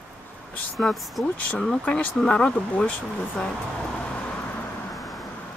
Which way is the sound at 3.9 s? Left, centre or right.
Left.